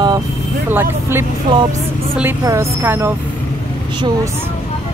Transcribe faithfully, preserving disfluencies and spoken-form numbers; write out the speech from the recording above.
Uh, like flip-flops, slippers kind of shoes.